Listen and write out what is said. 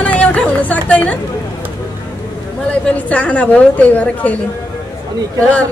एउटा हुन सक्दैन, मलाई पनि चाहना भयो, त्यही भएर खेलेँ। र।